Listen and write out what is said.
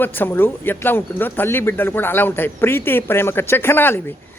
శ్రీవత్సములు ఎట్లా ఉంటుందో తల్లి బిడ్డలు కూడా అలా ఉంటాయి. ప్రీతి ప్రేమకు చిహ్నాలు ఇవి.